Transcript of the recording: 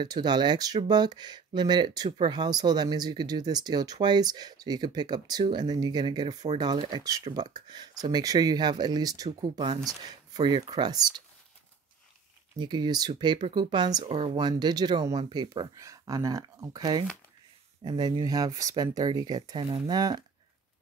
$2 extra buck, limited 2 per household. That means you could do this deal twice. So you could pick up 2 and then you're going to get a $4 extra buck. So make sure you have at least 2 coupons for your Crest. You could use 2 paper coupons or 1 digital and 1 paper on that, okay? And then you have spend 30, get 10 on that.